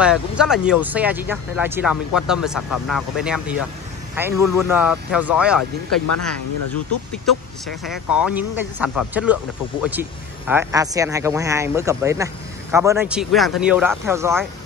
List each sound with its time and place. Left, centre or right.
0.0 s speech: centre
5.6 s speech: left
7.2 s speech: centre